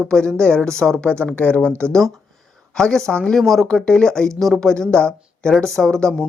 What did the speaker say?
ರೂಪಾಯಿದಿಂದ 2000 ರೂಪಾಯಿ ತನಕ ಇರುವಂಥದ್ದು. ಹಾಗೆ ಸಾಂಗ್ಲಿ ಮಾರುಕಟ್ಟೆಯಲ್ಲಿ 500 ರೂಪಾಯಿದಿಂದ 2300.